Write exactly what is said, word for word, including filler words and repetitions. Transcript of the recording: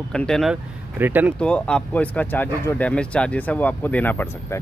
Container return, तो आपको इसका चार्जेस जो डैमेज चार्जेस है वो आपको देना पड़ सकता है।